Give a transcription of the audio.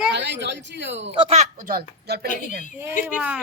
জল ছিল। ও থাক, ও জল জল ফেলে দিন।